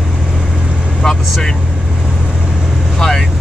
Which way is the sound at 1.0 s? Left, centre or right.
Centre.